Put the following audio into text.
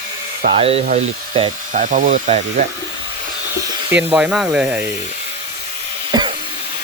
สายไฮดรอลิกแตก สาย power แตกอีกแล้ว เปลี่ยนบ่อยมากเลยไอ้